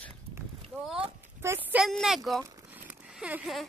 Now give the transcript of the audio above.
Do bezcennego.